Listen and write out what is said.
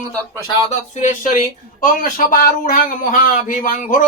তৎপ্রসাদৎ সুরেশ্বরী ওং সবারূঢ়াং মহাভীমাং ঘোর।